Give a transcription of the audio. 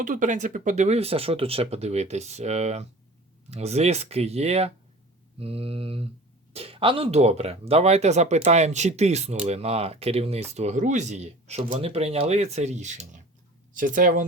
Ну, тут, в принципі, подивився, що тут ще подивитись. Зиски є. А ну добре, давайте запитаємо, чи тиснули на керівництво Грузії, щоб вони прийняли це рішення. Чи це вони.